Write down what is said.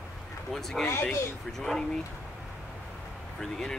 Once again, thank you for joining me for the